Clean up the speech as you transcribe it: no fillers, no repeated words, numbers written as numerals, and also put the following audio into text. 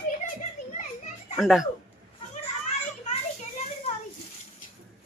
ഉണ്ടോ?